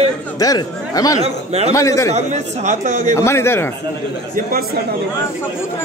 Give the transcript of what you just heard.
इधर अमन, अमन इधर। सामने हाथ लगा के। अमन इधर। ये पर्स हटा दो।